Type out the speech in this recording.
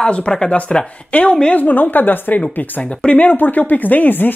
Para cadastrar. Eu mesmo não cadastrei no Pix ainda. Primeiro porque o Pix nem existe.